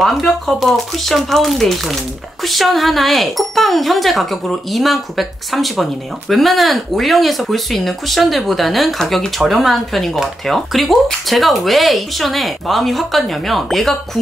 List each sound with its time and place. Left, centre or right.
0.0 s speech: centre